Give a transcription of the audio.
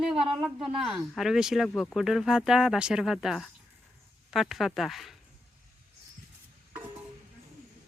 ভালো লাগতো না। আরো বেশি লাগবো। কোডর পাতা, বাঁশের পাতা, পাট পাতা।